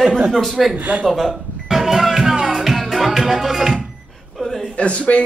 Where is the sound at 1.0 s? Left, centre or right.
Centre.